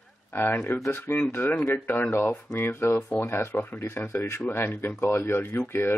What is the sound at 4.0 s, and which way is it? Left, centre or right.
A man's voice, left.